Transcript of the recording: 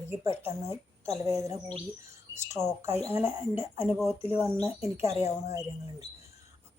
പെട്ടെന്ന് തലവേദന കൂടി സ്ട്രോക്കായി, അങ്ങനെ എൻ്റെ അനുഭവത്തിൽ വന്ന് എനിക്കറിയാവുന്ന കാര്യങ്ങളുണ്ട്.